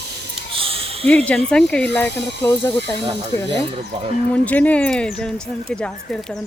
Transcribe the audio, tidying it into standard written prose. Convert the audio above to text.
ಈಗ ಜನಸಂಖ್ಯೆ ಇಲ್ಲ, ಯಾಕಂದ್ರೆ ಕ್ಲೋಸ್ ಆಗೋ ಟೈಮ್ ಅಂತ ಹೇಳಿ. ಮುಂಜಾನೆ ಜನಸಂಖ್ಯೆ ಜಾಸ್ತಿ ಇರ್ತಾರೆ.